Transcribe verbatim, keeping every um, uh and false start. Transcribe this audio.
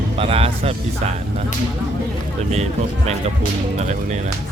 ปลาร้าแซ่บอีสานนะ จะมีพวกแมงกะพรุนอะไรพวกนี้นะ